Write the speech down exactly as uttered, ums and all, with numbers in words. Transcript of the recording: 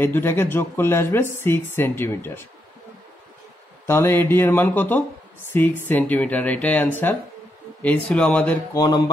এই দুটাকে যোগ করলে আসবে সিক্স সেন্টিমিটার। তাহলে এডি এর মান কত? Six centimetre. এটাই অ্যান্সার। এই ছিল আমাদের ক নম্বর।